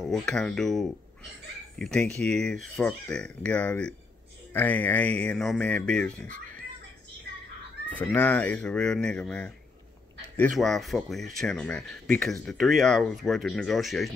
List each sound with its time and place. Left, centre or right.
0.0 s speech: centre
7.9 s speech: centre